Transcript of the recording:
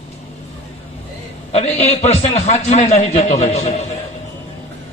અને એ પ્રસંગ હાચવીને નહીં જતો હોય છે.